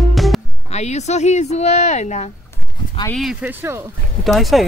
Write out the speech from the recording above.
Aí o sorriso, Ana. Aí, fechou. Então é isso aí.